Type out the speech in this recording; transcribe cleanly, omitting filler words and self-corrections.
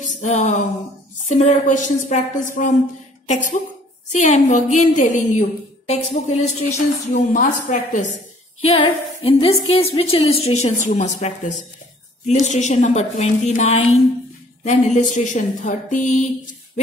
Similar questions practice from textbook? See, I am again telling you, textbook illustrations you must practice. Here, in this case, which illustrations you must practice? Illustration number 29, then illustration 30.